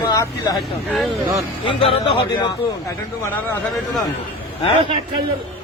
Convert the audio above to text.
আত কিল্লা হাইট্টন? In গরো তো হদিনত্তুন? Attempt to murder আসামি তো না? হ্যাঁ?